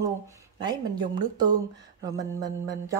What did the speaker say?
Luôn. Đấy, mình dùng nước tương rồi mình cho.